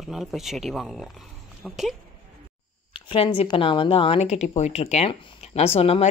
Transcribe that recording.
ஒரு நாள் போய் செடி வாங்குவோம். ஓகே ஃப்ரெண்ட்ஸ், இப்போ நான் வந்து ஆனைக்கட்டி போயிட்டுருக்கேன். நான் சொன்ன மாதிரி.